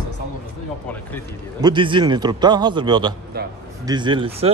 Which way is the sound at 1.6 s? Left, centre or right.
Centre.